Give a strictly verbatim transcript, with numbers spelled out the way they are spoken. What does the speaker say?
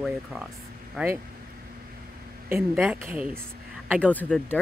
Way across, right? In that case, I go to the dirt.